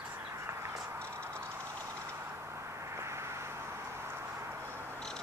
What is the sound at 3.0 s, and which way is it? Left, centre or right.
Vehicle, right.